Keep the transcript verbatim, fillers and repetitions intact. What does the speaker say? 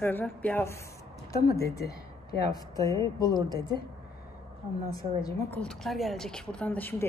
Sonra bir hafta mı dedi? Bir haftayı bulur dedi. Ondan sonra koltuklar gelecek. Buradan da şimdi.